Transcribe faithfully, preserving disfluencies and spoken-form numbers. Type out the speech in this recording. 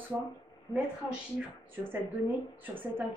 Soin, mettre un chiffre sur cette donnée, sur cette inquiétude.